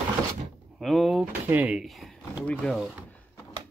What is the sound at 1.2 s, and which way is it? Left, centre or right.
Speech, right.